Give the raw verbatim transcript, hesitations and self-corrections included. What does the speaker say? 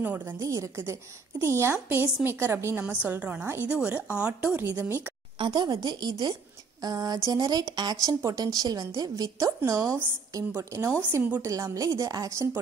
Node வந்து இருக்குது. இது ஏன் பேஸ்மேக்கர் அப்படின்னு நம்ம சொல்கிறோன்னா, இது ஒரு ஆட்டோ ரிதமிக், அதாவது இது generate action potential வந்து without nerves input, nerves input இல்லாமலே இது ஆக்ஷன்.